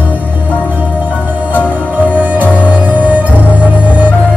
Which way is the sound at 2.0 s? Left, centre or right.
Right.